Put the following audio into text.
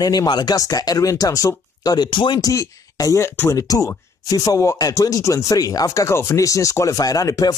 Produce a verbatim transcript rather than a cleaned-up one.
Ne Madagascar ɛde ntam so ɔde twenty ɛyɛ twenty-two FIFA wɔ uh, twenty twenty-three Africa Cup of Nations qualifier na ne.